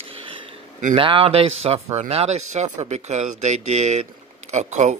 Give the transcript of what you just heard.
Now they suffer. Now they suffer because they did a quote.